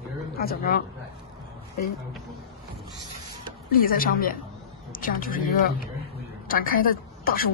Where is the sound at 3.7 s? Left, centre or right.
Left.